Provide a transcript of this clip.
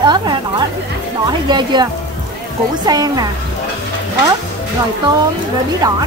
Ớt nè, đỏ đỏ thấy ghê chưa? Củ sen nè, ớt, rồi tôm, rồi bí đỏ.